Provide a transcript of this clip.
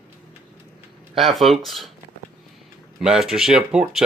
Hi folks, Master Chef Porkchop.